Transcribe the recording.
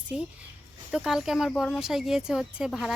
তো কালকে আমার বরমশাই গিয়েছে হচ্ছে ভাড়া।